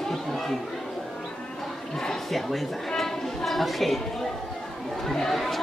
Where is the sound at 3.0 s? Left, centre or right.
Centre.